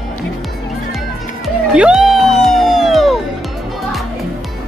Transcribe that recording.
Yo!